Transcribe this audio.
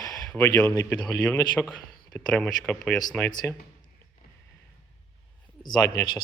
Виділений підголівничок, підтримочка поясниці. Задня частина.